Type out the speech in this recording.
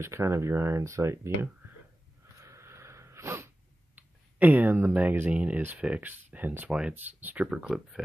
Kind of your iron sight view. And the magazine is fixed, hence why it's stripper clip